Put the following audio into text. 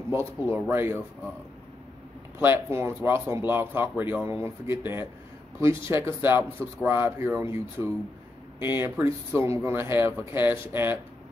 Multiple array of platforms. We're also on Blog Talk Radio. I don't want to forget that. Please check us out and subscribe here on YouTube. And pretty soon we're going to have a Cash App.